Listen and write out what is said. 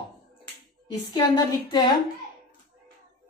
इसके अंदर लिखते हैं।